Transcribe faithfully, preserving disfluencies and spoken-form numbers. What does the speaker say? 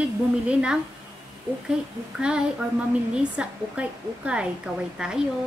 Bumili ng ukay-ukay or mamili sa ukay-ukay. Kaway tayo.